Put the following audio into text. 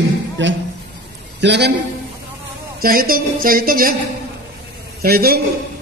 Ya. Silakan. Saya hitung ya. Saya hitung.